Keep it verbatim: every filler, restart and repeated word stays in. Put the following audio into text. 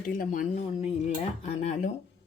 மண் ஒன்றும் இல்லை, ஆனாலும்.